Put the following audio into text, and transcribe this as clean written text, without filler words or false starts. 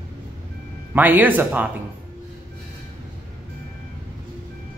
My ears are popping.